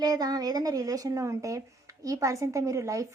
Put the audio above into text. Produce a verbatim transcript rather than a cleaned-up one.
లేదా ఏదైనా రిలేషన్లో ఉంటే ఈ పర్సన్తో మీరు లైఫ్.